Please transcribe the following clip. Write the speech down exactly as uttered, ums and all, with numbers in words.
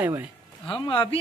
आए हुए हैं? हम अभी।